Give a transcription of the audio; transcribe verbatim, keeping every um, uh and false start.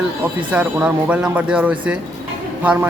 Officer, ওনার mobile number দেওয়া রয়েছে। Pharma.